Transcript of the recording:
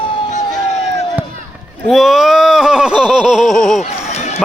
ও।